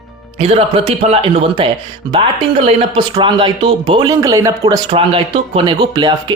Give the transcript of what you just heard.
ಇದರ ಪ್ರತಿಫಲ ಎನ್ನುವಂತೆ batting lineup strong ಆಯಿತು, ಬೌಲಿಂಗ್ ಲೈನಪ್ ಕೂಡ ಸ್ಟ್ರಾಂಗ್ ಆಯಿತು. ಕೊನೆಗೂ ಪ್ಲೇ ಆಫ್ಗೆ.